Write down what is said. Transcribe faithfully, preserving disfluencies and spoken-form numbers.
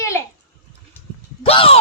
അല്ലേ? ഗോ.